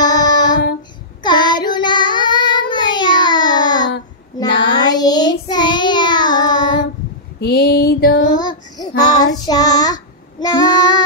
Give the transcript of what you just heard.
కరుణామయ నా యేసయ్యా, ఏదో ఆశ నా.